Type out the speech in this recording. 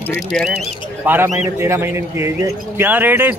Breed pair है, 12 महीने 13 महीने की एज है। क्या रेट है?